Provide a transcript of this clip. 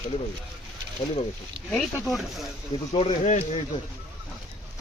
खाली बघा, खाली बघा. हे इथं तोड. इथं तोड रे, हे इथं.